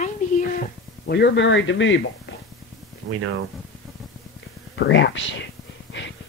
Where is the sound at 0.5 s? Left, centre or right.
Left.